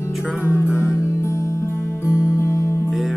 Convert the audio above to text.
Try.